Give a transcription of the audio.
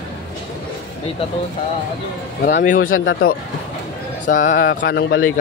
May tato sa ano. Marami ho siyang tato sa kanang balikat.